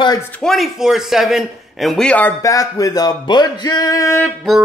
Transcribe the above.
Cards 24/7, and we are back with a budget.